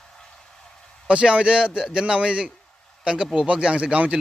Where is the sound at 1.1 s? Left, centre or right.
Right.